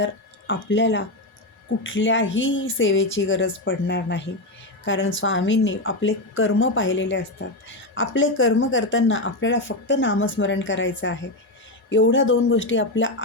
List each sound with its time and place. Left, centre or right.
0.0 s speech: left